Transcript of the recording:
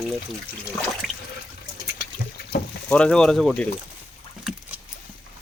കുറച്ച് കുറച്ച് കൊട്ടിയെടുക്കുക.